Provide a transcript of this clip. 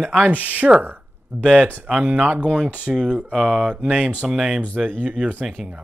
I'm sure that I'm not going to name some names that you're thinking of.